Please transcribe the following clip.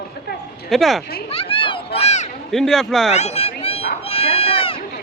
এটা India flag.